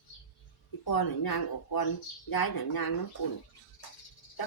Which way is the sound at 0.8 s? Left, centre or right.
Left.